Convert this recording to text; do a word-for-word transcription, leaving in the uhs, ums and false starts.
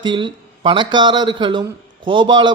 பணக்காரர்களும் Gopala.